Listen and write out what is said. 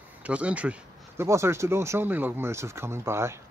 Just entry. There was actually no Schionning locomotive coming by.